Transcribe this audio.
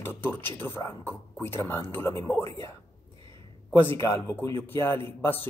Dottor Cedro Franco, qui tramando la memoria. Quasi calvo, con gli occhiali, basso.